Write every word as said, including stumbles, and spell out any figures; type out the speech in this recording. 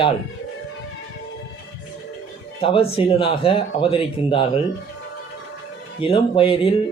தவசீலனாக அவதரிக்கின்றார்கள். இளம் வயதில்.